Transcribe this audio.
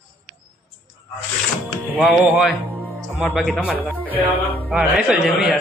વાહ, ઓ હોય તમારે, બાકી તમારે મહેફિલ જમી યાર.